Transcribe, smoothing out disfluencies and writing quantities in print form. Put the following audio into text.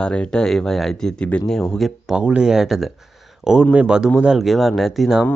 ඒවායේ අයිතිය තිබෙන්නේ ඔහුගේ පවුලේ අයටද? ඔවුන් මේ බදු මුදල් ගෙවා නැතිනම්.